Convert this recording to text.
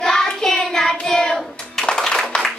God cannot do.